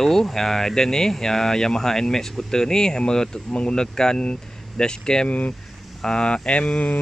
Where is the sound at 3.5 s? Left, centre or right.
Left.